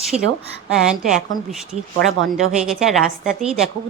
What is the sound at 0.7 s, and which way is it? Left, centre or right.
Speech, centre.